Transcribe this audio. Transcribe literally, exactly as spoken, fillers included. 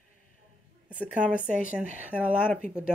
It's a conversation that a lot of people don't.